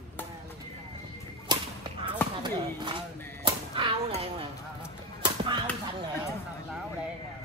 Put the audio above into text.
Áo xanh nè, áo đen nè, áo xanh nè, áo đen nè.